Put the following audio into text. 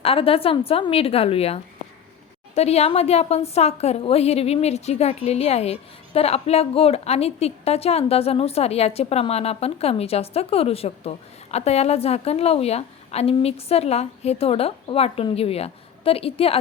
अर्धा चमचा मीठ घालूया. तर यामध्ये आपण साखर व हिरवी मिरची घातलेली आहे. तर आपल्या गोड आणि तिखटाच्या अंदाजानुसार याचे प्रमाण आपण कमी जास्त करू शकतो. आता याला झाकण लावूया आणि मिक्सरला हे थोडं वाटून घेऊया. तर इथे.